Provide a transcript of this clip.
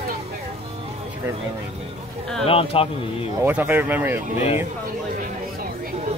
What's your favorite memory of me? No, I'm talking to you. Oh, what's my favorite memory of me? Probably being born.